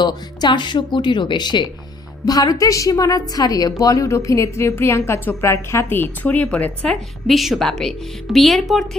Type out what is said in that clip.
400 কোটিরও বেশি। ভারতের সীমানা ছাড়িয়ে বলিউড অভিনেত্রী প্রিয়াঙ্কা চোপড়ার খ্যাতি ছড়িয়ে পড়েছে বিশ্বব্যাপী। বিয়ের পর।